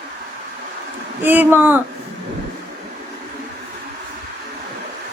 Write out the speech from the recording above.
এ মা।